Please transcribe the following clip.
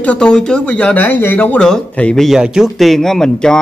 Cho tôi chứ bây giờ để vậy đâu có được. Thì bây giờ trước tiên á mình cho.